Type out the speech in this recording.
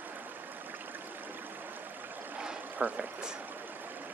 Perfect.